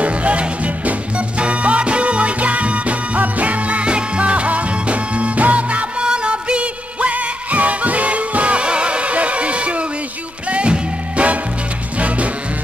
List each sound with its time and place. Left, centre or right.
0.0 s music: right